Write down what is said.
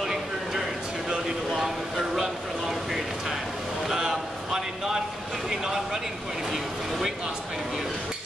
Her endurance, her ability to run for a long period of time. On a completely non-running point of view, from a weight loss point of view,